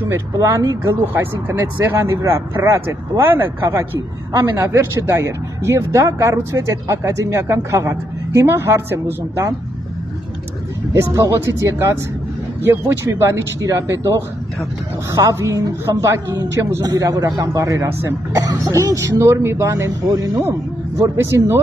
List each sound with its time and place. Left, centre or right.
0.1 s speech: right
10.9 s speech: right
16.8 s speech: right
21.0 s speech: right